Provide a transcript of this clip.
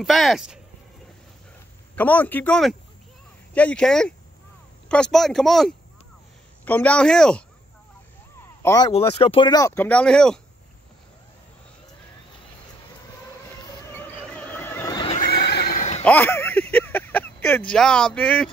Fast. Come on, keep going. Yeah, you can. Press button, come on. Come downhill. All right, well, let's go put it up. Come down the hill. All right. Good job, dude.